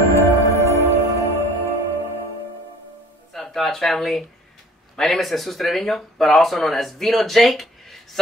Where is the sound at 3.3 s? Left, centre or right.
Centre.